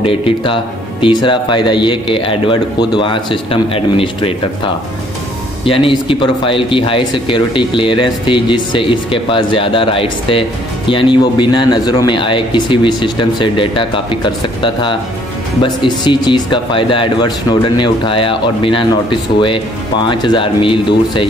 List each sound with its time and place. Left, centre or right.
0.0 s speech: left
5.7 s speech: left